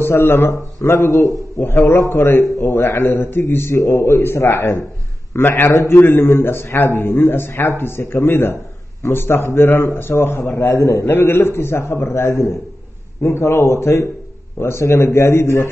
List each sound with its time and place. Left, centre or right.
0.0 s a man's voice: left
10.6 s a man's voice: left